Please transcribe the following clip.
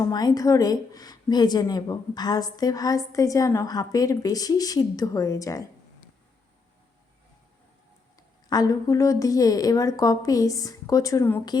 সময় ধরে ভেজে নেব। ভাজতে ভাজতে যেন হাফের বেশি সিদ্ধ হয়ে যায়। আলুগুলো দিয়ে এবার কপিস কচুরমুখী।